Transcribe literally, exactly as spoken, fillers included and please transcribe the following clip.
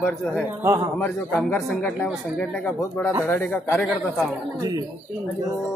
जो है, हाँ हाँ। हमारे जो कामगार संगठन है, वो संगठन का बहुत बड़ा धड़ाड़े का कार्यकर्ता था। जी। तो।